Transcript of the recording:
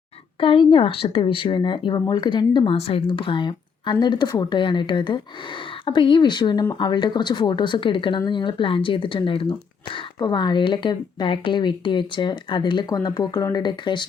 കഴിഞ്ഞ വർഷത്തെ വിഷുവിന് ഇവമോൾക്ക് 2 മാസമായിരുന്നു പ്രായം. അന്നെടുത്ത ഫോട്ടോയാണ് കേട്ടോ ഇത്. അപ്പോൾ ഈ വിഷുവിനും അവളുടെ കുറച്ച് ഫോട്ടോസൊക്കെ എടുക്കണമെന്ന് ഞങ്ങൾ പ്ലാൻ ചെയ്തിട്ടുണ്ടായിരുന്നു. അപ്പോൾ വാഴയിലൊക്കെ ബാക്കിൽ വെട്ടി വെച്ച് അതിൽ കൊന്നപ്പൂക്കളുകൊണ്ട് ഡെക്കറേഷൻ.